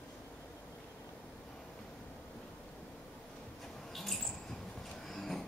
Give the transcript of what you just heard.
(no speech)